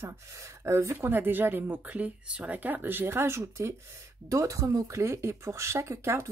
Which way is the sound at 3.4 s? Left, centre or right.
Right.